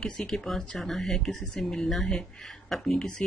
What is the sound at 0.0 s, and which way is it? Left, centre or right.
Speech, centre.